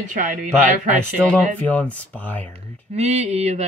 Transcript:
Try to be. But I still don't feel inspired. Me either.